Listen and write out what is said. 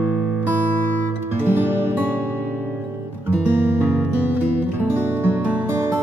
(no speech)